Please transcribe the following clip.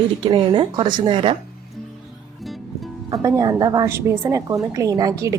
ഇരിക്കണേണ് കുറച്ച് നേരം. അപ്പം ഞാൻ എന്താ വാഷ് ബേസിനൊക്കെ ഒന്ന് ക്ലീനാക്കി.